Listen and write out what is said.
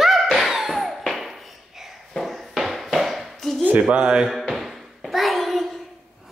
Say bye. Bye.